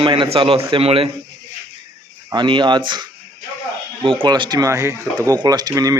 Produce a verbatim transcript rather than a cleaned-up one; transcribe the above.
महिना चालू असल्यामुळे आणि आज गोकुळाष्टमी आहे, तर गोकुळाष्टमी निमित्त.